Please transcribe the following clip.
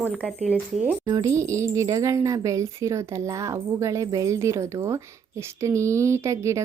ಮೂಲಕ ತಿಳಿಸಿ. ನೋಡಿ, ಈ ಗಿಡಗಳನ್ನ ಬೆಳೆಸಿರೋದಲ್ಲ, ಅವುಗಳೇ ಬೆಳೆದಿರೋದು. ಎಷ್ಟು ನೀಟಾಗಿ ಗಿಡ.